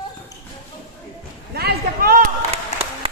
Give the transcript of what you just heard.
Nice, Kako!